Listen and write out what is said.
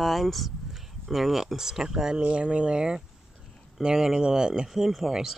They're getting stuck on me everywhere. They're going to go out in the food forest.